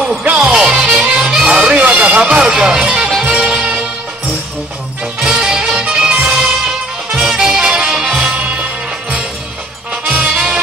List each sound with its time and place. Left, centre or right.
0.2 s music: right
0.6 s music: centre
5.2 s music: centre
8.3 s music: right
10.0 s music: right